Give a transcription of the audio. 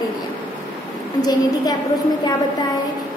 Genetic approach में क्या बताया है?